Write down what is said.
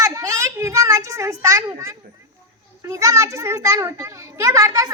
हे एक निजामाचे संस्थान होते. ते भारतात.